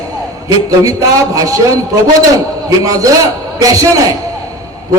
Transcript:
हे कविता, भाषण, प्रबोधन हे माझं पॅशन आहे.